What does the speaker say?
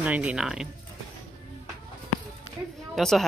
$99. They also